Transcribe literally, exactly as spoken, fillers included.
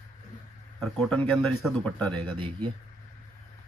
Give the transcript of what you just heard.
और कॉटन के अंदर इसका दुपट्टा रहेगा, देखिए।